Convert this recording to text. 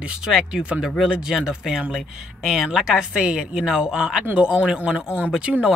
Distract you from the real agenda, family. And like I said, you know, I can go on and on and on, but you know.